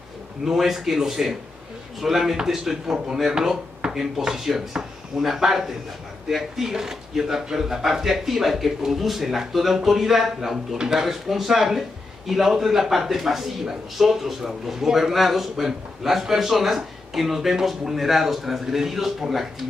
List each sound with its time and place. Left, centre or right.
0.5 s a man's voice: centre
11.1 s a man's voice: centre